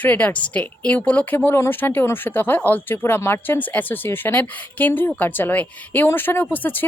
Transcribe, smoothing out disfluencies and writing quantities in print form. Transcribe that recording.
Traders day. এই উপলক্ষে মূল অনুষ্ঠানটি অনুষ্ঠিত হয় অল ত্রিপুরা মার্চেন্টস অ্যাসোসিয়েশনের কেন্দ্রীয় কার্যালয়ে। এই অনুষ্ঠানে উপস্থিত ছিলেন।